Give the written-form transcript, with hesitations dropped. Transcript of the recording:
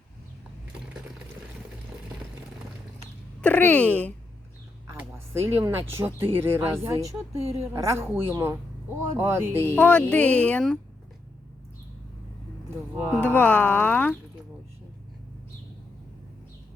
Три. А Василівна чотири рази. А я чотири рази. Рахуємо. Один. Один. Два. Два. Буде більше.